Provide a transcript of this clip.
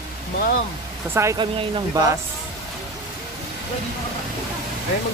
Ma'am! Sasakay kami ngayon ng bus.